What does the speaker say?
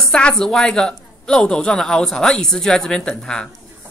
沙子挖一个漏斗状的凹槽，然后蚁狮就在这边等它。